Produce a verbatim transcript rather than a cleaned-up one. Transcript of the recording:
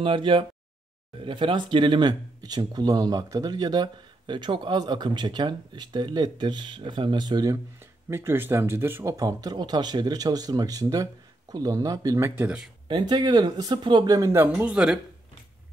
Bunlar ya referans gerilimi için kullanılmaktadır ya da çok az akım çeken işte L E D'dir, efendime söyleyeyim mikro işlemcidir, op-amp'tır, o tarz şeyleri çalıştırmak için de kullanılabilmektedir. Entegrelerin ısı probleminden muzdarip.